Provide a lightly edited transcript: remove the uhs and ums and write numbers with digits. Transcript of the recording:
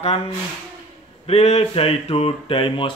Kan reel Daido Daimos